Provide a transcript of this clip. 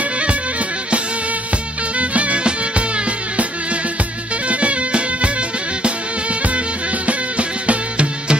(no speech)